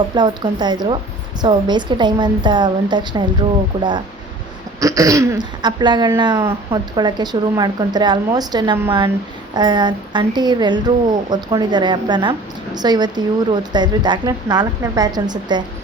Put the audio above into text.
ಹಪ್ಪಳ ಹೊತ್ಕೊತಾ ಇದ್ರು. ಸೊ ಬೇಸಿಗೆ ಟೈಮ್ ಅಂತ ಬಂದ ತಕ್ಷಣ ಎಲ್ಲರೂ ಕೂಡ ಹಪ್ಳಗಳನ್ನ ಹೊತ್ಕೊಳ್ಳೋಕ್ಕೆ ಶುರು ಮಾಡ್ಕೊತಾರೆ. ಆಲ್ಮೋಸ್ಟ್ ನಮ್ಮ ಆಂಟಿರೆಲ್ಲರೂ ಹೊತ್ಕೊಂಡಿದ್ದಾರೆ ಹಪ್ಳನ. ಸೊ ಇವತ್ತು ಇವರು ಒತ್ತಾಯಿದ್ರು. ಇದು ನಾಲ್ಕನೇ ಬ್ಯಾಚ್ ಅನಿಸುತ್ತೆ.